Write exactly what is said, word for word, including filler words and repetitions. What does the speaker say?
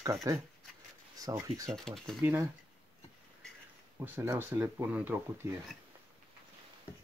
Uscate, s-au fixat foarte bine. O să le iau să le pun într-o cutie.